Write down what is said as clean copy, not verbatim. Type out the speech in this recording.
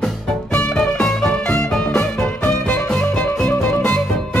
(no speech)